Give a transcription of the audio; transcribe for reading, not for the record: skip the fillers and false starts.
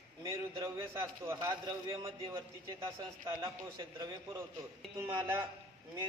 मेरुद्रव्य साचतो. हा द्रव्य मध्यवर्ती चेतासंस्थाला पोषक द्रव्य पुरवतो. तुम्हाला.